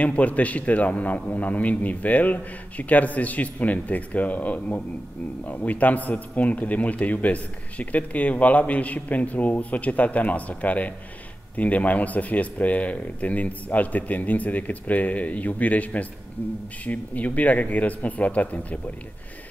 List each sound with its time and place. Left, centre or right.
0.0 s a man's voice: left